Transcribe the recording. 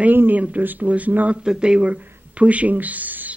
Main interest was not that they were pushing.